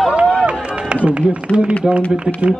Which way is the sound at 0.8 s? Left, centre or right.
Right.